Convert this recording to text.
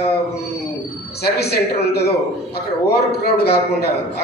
Service centre ఉంటుందో అక్కడ over crowd కాకుండా.